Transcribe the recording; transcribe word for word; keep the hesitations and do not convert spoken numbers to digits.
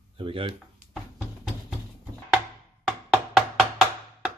There we go.